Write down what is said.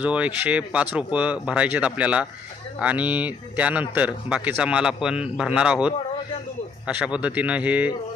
जवळ 105 रोपं भरायचे आहेत आपल्याला आणि त्यानंतर बाकीचा माल आपण भरणार आहोत. अशा पद्धतीनं हे.